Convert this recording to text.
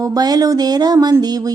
బయలుదేరమంది.